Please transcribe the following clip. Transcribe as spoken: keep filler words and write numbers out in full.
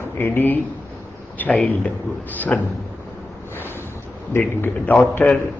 Any child, son. The daughter.